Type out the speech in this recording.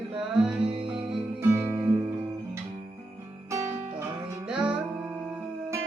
ไหม ต่อยนะ